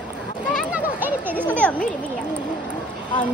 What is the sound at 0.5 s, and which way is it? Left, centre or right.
Children playing, centre.